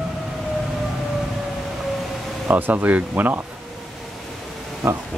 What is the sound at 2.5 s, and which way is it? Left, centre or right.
Speech, right.